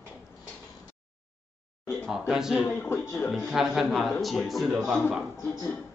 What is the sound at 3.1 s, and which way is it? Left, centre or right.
Speech, centre.